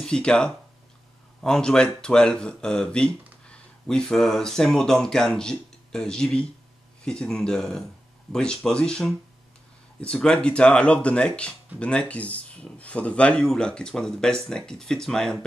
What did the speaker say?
Pacifica 112V with a Seymour Duncan GB fitted in the bridge position. It's a great guitar. I love the neck. The neck is, for the value, like it's one of the best neck. It fits my hand.